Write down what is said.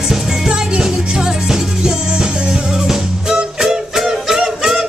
Riding in cars with you.